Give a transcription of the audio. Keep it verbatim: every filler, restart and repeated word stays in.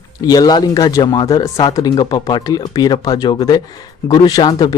Yallalinga Jamadar, Satalingappa Patil, Pirappa ಜೋಗದೆ, ಗುರುಶಾಂತ.